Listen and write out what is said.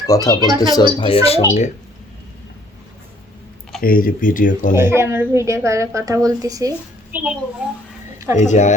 কথা বলতেছে ওর ভাইয়ের সঙ্গে, এই যে ভিডিও কলে। এই যে আমরা ভিডিও কলে কথা বলতেছি। এই যে।